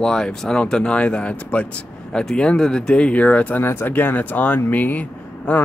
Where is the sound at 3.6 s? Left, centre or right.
Left.